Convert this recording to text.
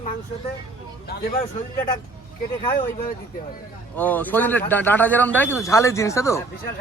মাংসতে যেভাবে সজনে ডাঁটা কেটে খায় ওইভাবে দিতে হবে। ও, সজনে ডাঁটা যেরকম দেয় কিন্তু ঝালের জিনিসটা তো।